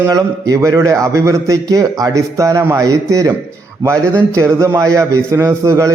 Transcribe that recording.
ഇവരുടെ അഭിവൃദ്ധിക്ക് അടിസ്ഥാനമായി തീരും. വലുതും ചെറുതുമായ ബിസിനസ്സുകളിൽ.